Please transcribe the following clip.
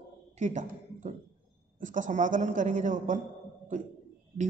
theta. तो इसका समाकलन करेंगे जब अपन तो डी।